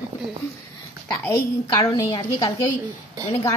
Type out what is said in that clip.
তা এই কারণেই আর কি কালকে ওই মানে গান।